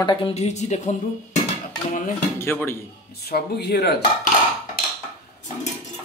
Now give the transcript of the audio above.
କେମିତି ହେଇଛି ଦେଖନ୍ତୁ ଆପଣମାନେ। ଘିଅ ପଡ଼ିକି। ସବୁ ଘିଅର ଅଛି।